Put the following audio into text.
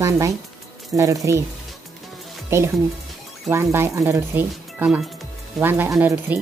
1 by under root 3। त्यही लेखौँ, 1 by under root 3 comma 1 by under root 3।